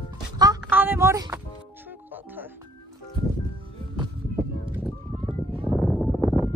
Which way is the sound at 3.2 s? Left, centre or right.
Centre.